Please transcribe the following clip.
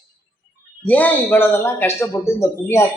ஏன் இவ்வளவெல்லாம் கஷ்டப்பட்டு இந்த புண்ணியாத்மா?